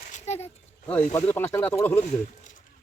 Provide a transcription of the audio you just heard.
হ্যাঁ, এই কদিনে 5 টাকা এত বড় হলো কি করে?